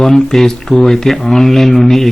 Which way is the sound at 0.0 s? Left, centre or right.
Centre.